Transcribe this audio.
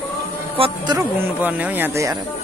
कत्रो घुम्नु पर्ने हो यहाँ त यार।